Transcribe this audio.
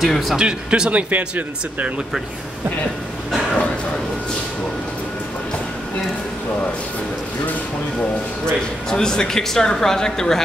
Do something. Do something fancier than sit there and look pretty. All right, let's go. All right, so yeah, 0 to 20 volts. Great. So this is a Kickstarter project that we're